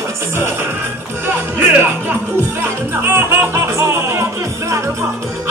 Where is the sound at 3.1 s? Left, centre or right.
Right.